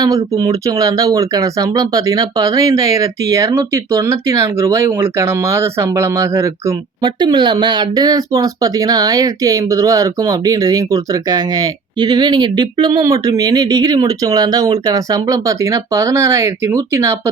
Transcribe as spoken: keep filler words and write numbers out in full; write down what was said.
வகுப்பு முடிச்சவங்களா இருந்தால் உங்களுக்கான சம்பளம் பார்த்தீங்கன்னா பதினைந்தாயிரத்தி இரநூத்தி தொண்ணூற்றி நான்கு ரூபாய் உங்களுக்கான மாத சம்பளமாக இருக்கும். மட்டும் இல்லாமல் அட்டண்டன்ஸ் போனஸ் பார்த்தீங்கன்னா ஆயிரத்தி ஐம்பது ரூபா இருக்கும் அப்படின்றதையும் கொடுத்துருக்காங்க. இதுவே நீங்கள் டிப்ளமோ மற்றும் எனி டிகிரி முடிச்சவங்களா இருந்தால் உங்களுக்கான சம்பளம் பார்த்தீங்கன்னா பதினாறாயிரத்தி நூற்றி நாற்பத்தி.